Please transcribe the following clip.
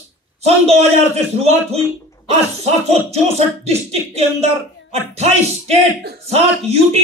सन 2000 से शुरुआत हुई, आज 764 डिस्ट्रिक्ट के अंदर 28 स्टेट 7 यूटी।